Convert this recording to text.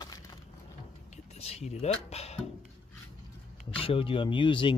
Get this heated up. I showed you I'm using